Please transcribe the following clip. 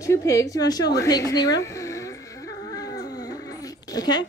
Two pigs. You want to show them the pigs, Nero? Okay.